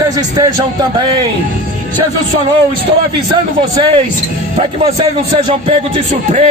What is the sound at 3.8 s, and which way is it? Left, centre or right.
Speech, right.